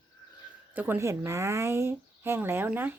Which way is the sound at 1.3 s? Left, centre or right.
Right.